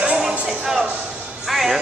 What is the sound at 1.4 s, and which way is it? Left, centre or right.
Music, centre.